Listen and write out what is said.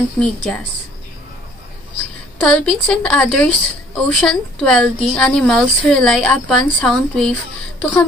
Medias. Dolphins and other ocean-dwelling animals rely upon sound waves to